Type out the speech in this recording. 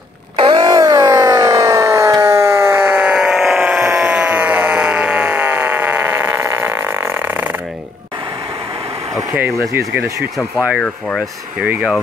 Okay, Lizzie is going to shoot some fire for us. Here we go.